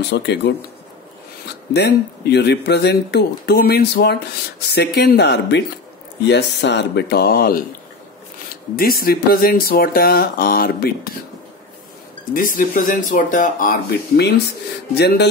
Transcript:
Okay, good. Then you represent 2. 2 means what? Second orbit, s orbital. This represents what? A orbit. This represents what? A orbit means generally.